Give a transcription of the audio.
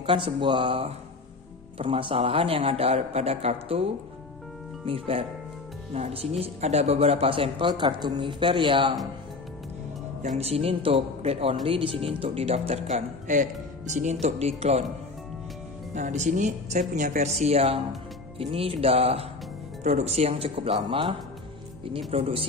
Sebuah permasalahan yang ada pada kartu MIFARE. Nah, di sini ada beberapa sampel kartu MIFARE yang di sini untuk read only, di sini untuk didaftarkan. Di sini untuk di clone. Nah, di sini saya punya versi yang ini sudah produksi yang cukup lama. Ini produksi.